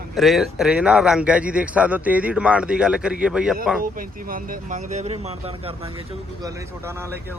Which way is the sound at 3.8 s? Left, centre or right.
Right.